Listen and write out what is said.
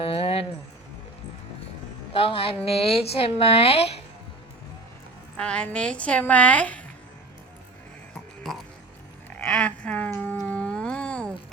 น ต้องอันนี้ใช่ไหม ต้องอันนี้ใช่ไหม อ่าฮะ